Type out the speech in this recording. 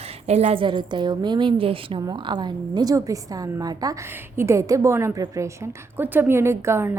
ఎలా జరుగుతాయో, మేమేం చేసినామో అవన్నీ చూపిస్తాను అనమాట. ఇదైతే బోనం ప్రిపరేషన్ కొంచెం యూనిక్గా.